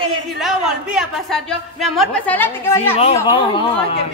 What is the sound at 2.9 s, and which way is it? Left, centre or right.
Speech, left.